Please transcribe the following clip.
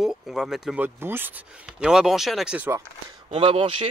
On va mettre le mode boost et on va brancher un accessoire. On va brancher